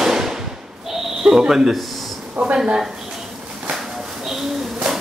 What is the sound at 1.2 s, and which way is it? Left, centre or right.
Speech, centre.